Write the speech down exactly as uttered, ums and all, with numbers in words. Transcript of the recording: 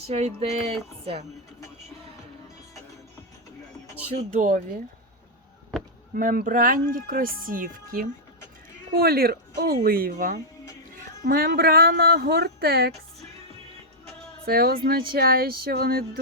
Що йдеться? Чудові мембранні кросівки, колір олива, мембрана Гортекс. Це означає, що вони